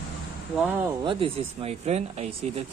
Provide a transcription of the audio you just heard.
Wow, what is this, my friend? I see the